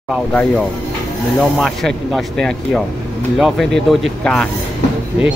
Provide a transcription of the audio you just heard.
Daí, ó. Melhor marchante que nós tem aqui, ó. Melhor vendedor de carne.